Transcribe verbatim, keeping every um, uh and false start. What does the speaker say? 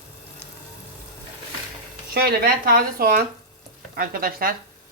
Şöyle ben taze soğan arkadaşlar.